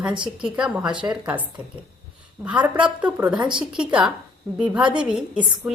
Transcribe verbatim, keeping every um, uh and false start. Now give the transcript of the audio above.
প্রধান শিক্ষিকা মহাশয়ের কাছ থেকে। ভারপ্রাপ্ত প্রধান শিক্ষিকা বিভা দেবী স্কুল।